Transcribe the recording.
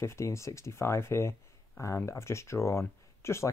1565 here, and I've just drawn, just like